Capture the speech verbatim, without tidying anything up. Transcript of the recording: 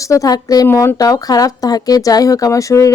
থাকলে মনটাও খারাপ থাকে। যাই হোক, আমার শরীর।